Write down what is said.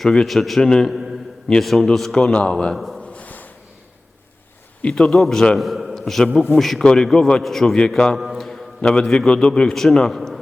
Człowiecze czyny nie są doskonałe. I to dobrze, że Bóg musi korygować człowieka nawet w jego dobrych czynach.